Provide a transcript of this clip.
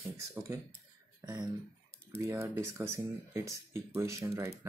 Okay, and we are discussing its equation right now.